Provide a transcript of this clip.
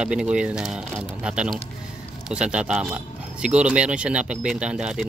Sabi ni Kuya na ano, natanong kung saan tatama. Siguro meron siya napagbentahan dati.